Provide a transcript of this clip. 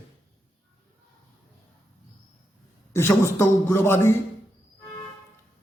এ সমস্ত উগ্রবাদী।